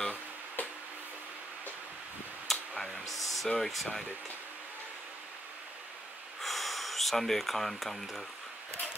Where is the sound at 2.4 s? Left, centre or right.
Centre.